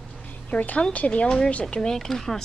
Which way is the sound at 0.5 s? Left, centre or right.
Left.